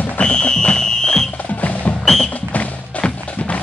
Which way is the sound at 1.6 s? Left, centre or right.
Left.